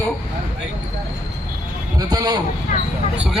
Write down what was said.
పెద్దలు.